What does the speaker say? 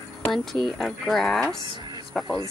Plenty of grass. Speckles.